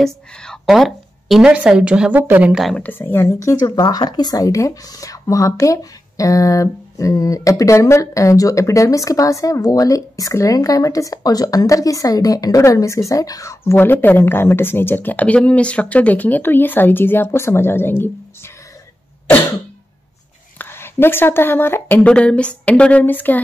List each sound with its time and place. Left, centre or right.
0.0 s speech: centre
0.7 s a sound: centre
1.4 s a woman's voice: centre
2.1 s speech: right
2.7 s speech: left
3.8 s speech: left
13.7 s a woman's voice: left
20.5 s speech: left
22.0 s speech: centre